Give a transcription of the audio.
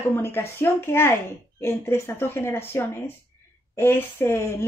Comunicación que hay entre estas dos generaciones es